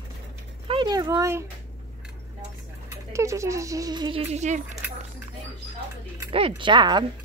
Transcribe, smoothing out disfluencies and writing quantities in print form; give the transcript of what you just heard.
Hi there, boy. Good job.